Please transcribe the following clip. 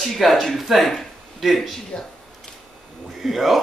She got you to thinking, didn't she? Yeah. Well,